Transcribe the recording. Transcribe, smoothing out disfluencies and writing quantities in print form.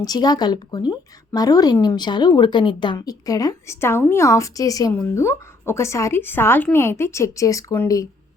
మంచిగా కలుపుకొని మరో 2 నిమిషాలు ఉడకనిద్దాం. ఇక్కడ స్టవ్ని ఆఫ్ చేసే ముందు ఒకసారి సాల్ట్ని అయితే చెక్ చేసుకోండి.